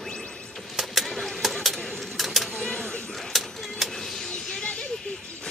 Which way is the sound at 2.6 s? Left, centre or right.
Centre.